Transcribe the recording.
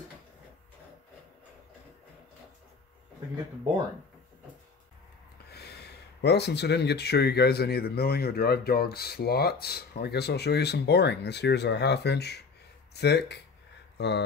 I can get the boring. Well, since I didn't get to show you guys any of the milling of the DriveDog slots, I guess I'll show you some boring. This here's a 1/2 inch thick.